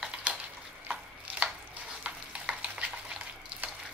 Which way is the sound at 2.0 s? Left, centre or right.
Right.